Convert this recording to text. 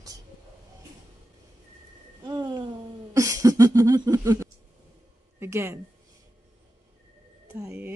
Again. Tie.